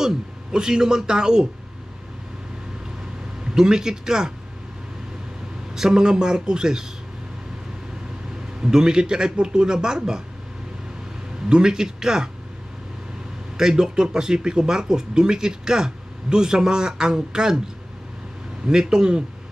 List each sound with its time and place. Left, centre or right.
0.0 s speech: centre
3.5 s speech: centre
5.8 s speech: centre
8.6 s speech: centre
11.4 s speech: centre
13.6 s speech: centre
18.7 s speech: centre